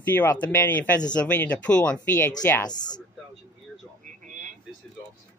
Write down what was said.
View of The Many Adventures of Winnie the Pooh on VHS.